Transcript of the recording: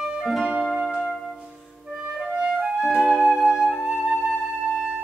(no speech)